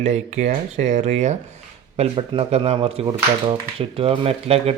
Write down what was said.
Like ചെയ്യുക, share ചെയ്യുക, bell ബട്ടണൊക്കെ ഒന്ന് അമർത്തി കൊടുക്കുക കേട്ടോ. അപ്പോൾ ചുറ്റും മെറ്റലൊക്കെ.